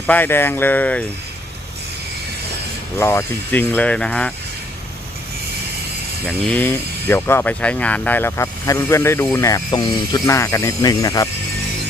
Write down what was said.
ป้ายแดงเลย หล่อจริงๆเลยนะฮะ อย่างนี้เดี๋ยวก็เอาไปใช้งานได้แล้วครับ ให้เพื่อนๆได้ดูแหนบตรงชุดหน้ากันนิดนึงนะครับ